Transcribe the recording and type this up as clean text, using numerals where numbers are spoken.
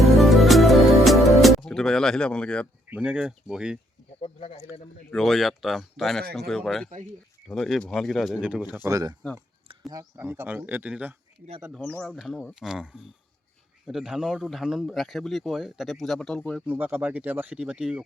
কেতিয়াবা ইয়ালৈ আহিলে আপোনালোকে ইয়াত ধুনীয়াকৈ বহি ভকতবিলাক আহিলে তাৰমানে ৰৈ ইয়াত টাইম এক্সপেণ্ড কৰিব পাৰে। ধৰি লওক এই ভঁৰালকেইটা যে যিটো কথা ক'লে যে। আৰু এই তিনিটা। এটা ধনৰ আৰু ধানৰ। এইটো ধানৰটো ধান ৰাখে বুলি কয়, তাতে পূজা পাতল কৰে কোনোবা কাৰোবাৰ কেতিয়াবা খেতি বাতি।